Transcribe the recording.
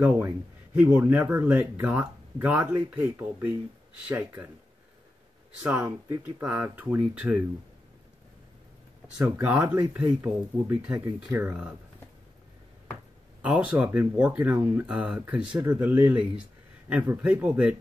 Going. He will never let godly people be shaken. Psalm 55:22. So godly people will be taken care of. Also, I've been working on Consider the Lilies. And for people that